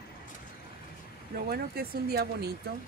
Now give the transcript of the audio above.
Lo bueno que es un día bonito.